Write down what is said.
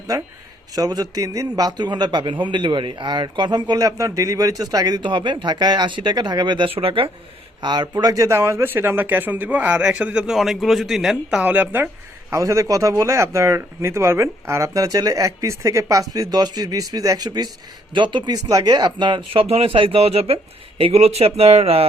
আপনার সর্বোচ্চ 3 দিন 72 ঘন্টায় পাবেন হোম ডেলিভারি। আর কনফার্ম করলে আপনার ডেলিভারি চার্জটা আগে দিতে হবে। ঢাকায় 80 টাকা, ঢাকা বাইরে 150 টাকা। আর প্রোডাক্ট যে দাম আসবে সেটা আমরা ক্যাশ অন দিব। আর একসাথে যদি আপনি অনেকগুলো যদি নেন তাহলে আপনার আমাদের সাথে কথা বলে আপনার নিতে পারবেন। আর আপনারা চাইলে এক পিস থেকে 5 piece, 10 piece, 20 piece, 100 piece, যত পিস লাগে আপনার সব ধরনের সাইজ দেওয়া যাবে। এগুলো হচ্ছে আপনার।